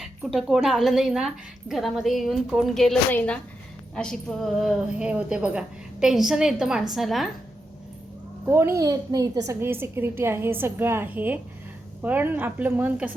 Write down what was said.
कुठं कोण आलं नाही ना, घरामध्ये येऊन कोण गेलं नाही ना, अशी हे होते बघा. टेन्शन येतं माणसाला. कोणी येत नाही इथं, सगळी सिक्युरिटी आहे, सगळं आहे, पण आपलं मन कसं.